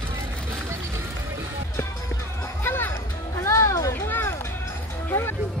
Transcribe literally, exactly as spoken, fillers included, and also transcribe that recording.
Hello. Hello. Hello. Hello.